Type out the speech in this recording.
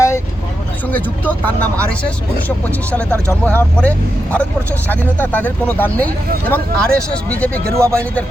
সঙ্গে যুক্ত, তার নাম আরএসএস। 1925 সালে তার জন্ম হওয়ার পরে ভারতবর্ষের স্বাধীনতা তাদের কোনো দান নেই এবং আরএসএস বিজেপি গেরুয়া বাহিনীদের।